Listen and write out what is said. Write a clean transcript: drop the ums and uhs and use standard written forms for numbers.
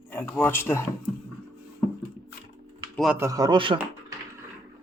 Як бачите, плата хороша.